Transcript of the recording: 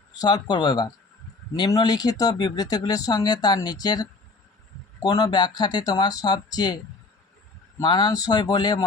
Solve করবো এবার। নিম্নলিখিত বিবৃতিগুলির সঙ্গে তার নিচের কোনো ব্যাখ্যাটি তোমার সবচেয়ে মানানসই বলে।